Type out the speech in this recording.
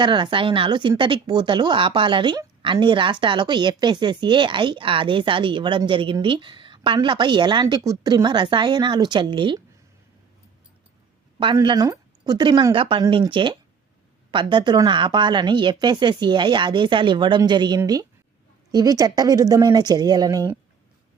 రసాయనాలు, సింథటిక్ పూతలు ఆపాలని అన్ని రాష్ట్రాలకు FSSAI ఆదేశాలు ఇవ్వడం జరిగింది. పండ్లపై ఎలాంటి కృత్రిమ రసాయనాలు చల్లి పండ్లను కృత్రిమంగా పండించే పద్ధతులను ఆపాలని FSSAI ఆదేశాలు ఇవ్వడం జరిగింది. ఇవి చట్టవిరుద్ధమైన చర్యలని.